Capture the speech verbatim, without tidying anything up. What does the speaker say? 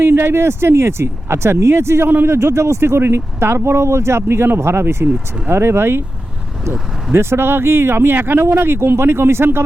ইনড্রাইভে এসছে, নিয়েছি। আচ্ছা নিয়েছি যখন, আমি তো জোর জবরদস্তি করিনি, তারপরেও বলছে আপনি কেন ভাড়া বেশি নিচ্ছেন। আরে ভাই, দেড়শো টাকা কি আমি একা নেবো নাকি কোম্পানি কমিশন খাবে?